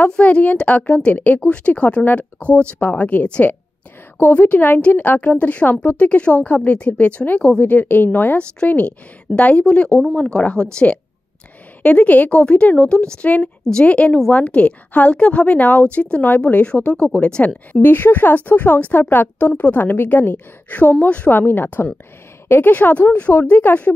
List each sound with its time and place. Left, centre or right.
0.1 s a woman's voice: left
7.7 s speech: left
8.6 s a woman's voice: left
17.8 s a woman's voice: left
21.3 s speech: left